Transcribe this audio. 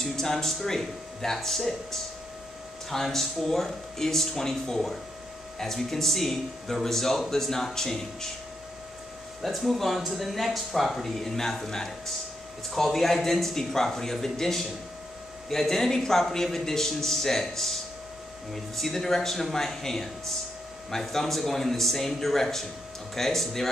2 times 3, that's 6. Times 4 is 24. As we can see, the result does not change. Let's move on to the next property in mathematics. It's called the identity property of addition. The identity property of addition says, when you see the direction of my hands, my thumbs are going in the same direction, okay? So they're